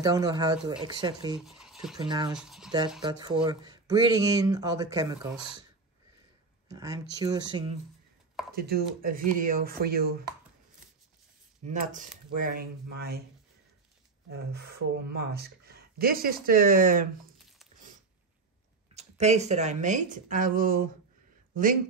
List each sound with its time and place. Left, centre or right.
0.0 s speech: centre
1.4 s speech: centre
2.0 s speech: centre
2.3 s speech: centre
3.0 s speech: centre
6.7 s speech: centre
8.5 s a woman's voice: right
11.6 s a woman's voice: right
14.3 s a woman's voice: right
18.9 s a woman's voice: right